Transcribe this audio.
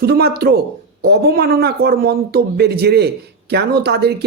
শুধুমাত্র অবমাননাকর মন্তব্যের জেরে কেন তাদেরকে